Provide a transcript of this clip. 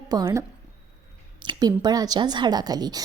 पण पिंपळाच्या झाडाखाली.